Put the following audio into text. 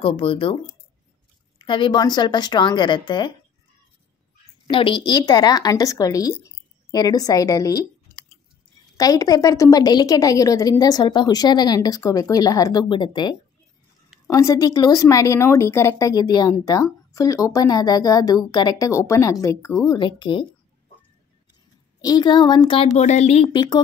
ಹಾಕೋಬೋದು. ಫೆವಿಬಾಂಡ್ ಸ್ವಲ್ಪ ಸ್ಟ್ರಾಂಗ್ ಇರುತ್ತೆ. ನೋಡಿ, ಈ ಥರ ಅಂಟಿಸ್ಕೊಳ್ಳಿ ಎರಡು ಸೈಡಲ್ಲಿ. ಕೈಟ್ ಪೇಪರ್ ತುಂಬ ಡೆಲಿಕೇಟ್ ಆಗಿರೋದ್ರಿಂದ ಸ್ವಲ್ಪ ಹುಷಾರಾಗಿ ಅಂಟಿಸ್ಕೋಬೇಕು, ಇಲ್ಲ ಹರಿದೋಗ್ಬಿಡುತ್ತೆ. ಒಂದ್ಸತಿ ಕ್ಲೋಸ್ ಮಾಡಿ ನೋಡಿ ಕರೆಕ್ಟಾಗಿದೆಯಾ ಅಂತ. ಫುಲ್ ಓಪನ್ ಆದಾಗ ಅದು ಕರೆಕ್ಟಾಗಿ ಓಪನ್ ಆಗಬೇಕು ರೆಕ್ಕೆ. ಈಗ ಒಂದು ಕಾರ್ಡ್ಬೋರ್ಡಲ್ಲಿ ಪಿಕೋ.